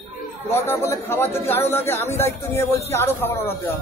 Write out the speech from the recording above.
দরকার বললে খাবার যদি আরও লাগে আমি দায়িত্ব নিয়ে বলছি আরও খাবার অর্ডার দেওয়া।